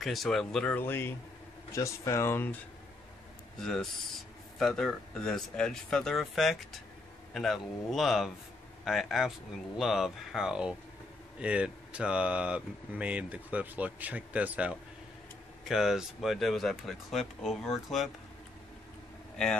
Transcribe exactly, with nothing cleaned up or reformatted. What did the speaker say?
Okay, so I literally just found this feather, this edge feather effect, and I love, I absolutely love how it uh, made the clips look. Check this out. Because what I did was I put a clip over a clip, and